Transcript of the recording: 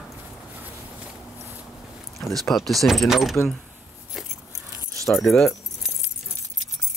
Let's pop this engine open, start it up.